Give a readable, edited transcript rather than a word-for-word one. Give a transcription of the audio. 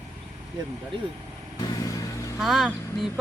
എന്താടി ഇത്? ആ, നീ.